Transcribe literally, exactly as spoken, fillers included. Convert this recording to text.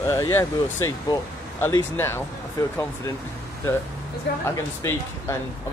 Uh, yeah, we will see. But at least now I feel confident that I can speak and.